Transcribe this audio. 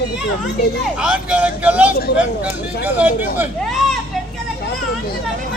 ஆண்களுக்கெல்லாம் பெண்கள் நீங்கள் அடிமை. பெண்களுக்கெல்லாம் ஆண்கள் அடிமை.